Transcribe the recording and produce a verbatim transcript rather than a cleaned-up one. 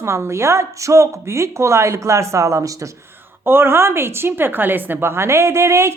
Osmanlı'ya çok büyük kolaylıklar sağlamıştır. Orhan Bey Çimpe Kalesi'ni bahane ederek